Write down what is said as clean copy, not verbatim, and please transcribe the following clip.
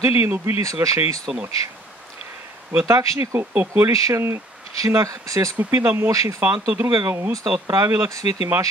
In ubili so ga še isto noč. V takšnih okoliščinah se je skupina mož in fantov 2. Avgusta odpravila k sveti maši.